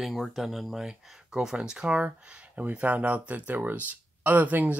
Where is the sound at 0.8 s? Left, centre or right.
Centre.